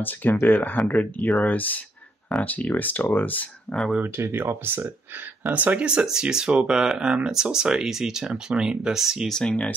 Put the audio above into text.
To convert 100 euros to US dollars, we would do the opposite. So I guess it's useful, but it's also easy to implement this using a